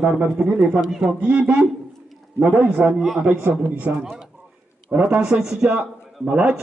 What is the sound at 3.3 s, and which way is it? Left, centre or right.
Speech, right.